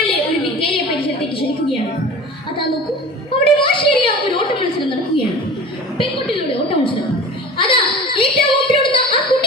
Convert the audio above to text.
ഒരു വിദ്യാലയ പരിസരത്തേക്ക് ക്ഷണിക്കുകയാണ്. അതാ നോക്കൂ, അവിടെ വാശിയേറിയ ഒരു ഓട്ട മത്സരം നടക്കുകയാണ്. പെൺകുട്ടികളുടെ ഓട്ട മത്സരം. അതാ ഏറ്റവും മുമ്പിലോടുന്ന ആ കുട്ടി.